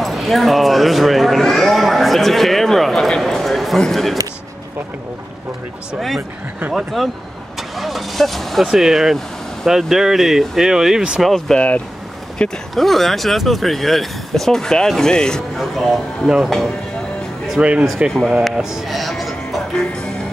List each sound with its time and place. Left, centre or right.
0.0 s speech: centre
5.9 s speech: centre
11.2 s speech: centre
11.5 s speech: left
12.7 s speech: centre
17.6 s speech: centre
18.6 s speech: centre